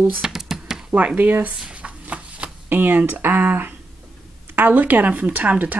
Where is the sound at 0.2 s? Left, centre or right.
Centre.